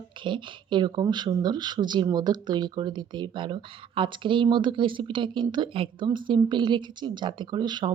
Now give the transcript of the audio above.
এরকম সুন্দর সুজির মোদক তৈরি করে দিতেই পারো। আজকের এই মোদক রেসিপিটা কিন্তু একদম সিম্পল রেখেছি, যাতে করে সব।